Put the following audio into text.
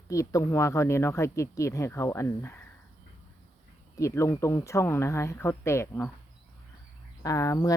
กรีดตรงหัวเขาเนี่ยเนาะค่ะกรีดให้เขาอัน กรีดลงตรงช่องนะคะให้เขาแตกเนาะ เหมือน